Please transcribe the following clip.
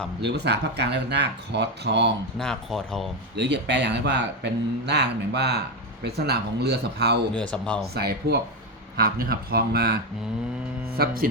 หรือภาษาภาคกลางเรียกว่านาคคอทอง หน้าคอทอง หรือจะแปลอย่างไรว่าเป็นนาคเหมือนว่าเป็นสนามของเรือสำเภา เรือสำเภา ใส่พวกหาบเงินหาบทองมา ทรัพย์สิน